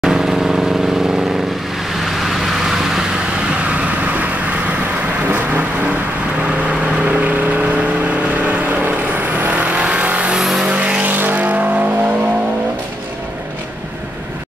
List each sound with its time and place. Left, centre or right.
0.0 s vehicle: centre
2.0 s vehicle: centre
3.6 s vehicle: right
5.3 s vehicle: right
6.7 s vehicle: centre
7.2 s vehicle: right
10.4 s vehicle: centre
10.7 s vehicle: right